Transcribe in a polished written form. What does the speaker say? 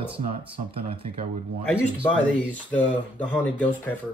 That's not something I think I would want. I used to buy these, the haunted ghost pepper.